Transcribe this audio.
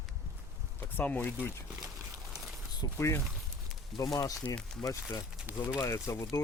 Так само йдуть супи домашні, бачите, заливаються водою.